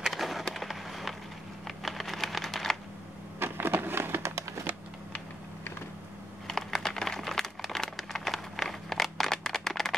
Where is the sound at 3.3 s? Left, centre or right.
Right.